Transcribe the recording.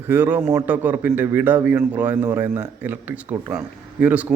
Hero മോട്ടോകോർപ്പിന്റെ Vida V1 pro എന്ന് പറയുന്ന electric സ്കൂട്ടറാണ്. ഈ ഒരു.